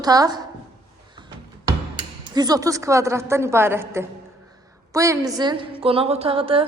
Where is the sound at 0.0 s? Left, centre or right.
Centre.